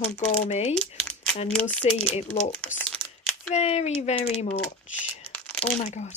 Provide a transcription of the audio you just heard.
Gourmet, and you'll see it looks very, very much, oh my god,